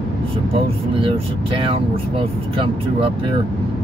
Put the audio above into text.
Supposedly there's a town we're supposed to come to up here.